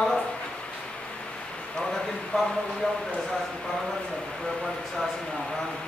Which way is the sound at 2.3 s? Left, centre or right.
Centre.